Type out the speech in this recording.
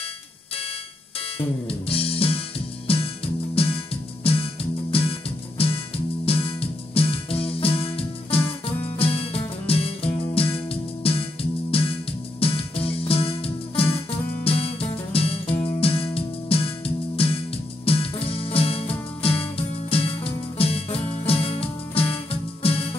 (no speech)